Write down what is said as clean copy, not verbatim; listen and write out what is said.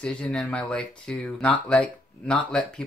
Decision in my life to not let people